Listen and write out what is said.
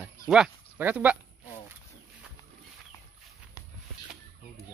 Wah, jaga tuba.